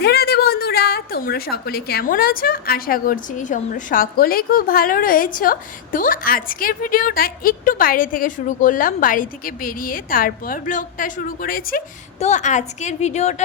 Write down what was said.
রাধে বন্ধুরা, তোমরা সকলে কেমন আছো? আশা করছি তোমরা সকলেই খুব ভালো রয়েছো। তো আজকের ভিডিওটা একটু বাইরে থেকে শুরু করলাম, বাড়ি থেকে বেরিয়ে তারপর ব্লগটা শুরু করেছি। তো আজকের ভিডিওটা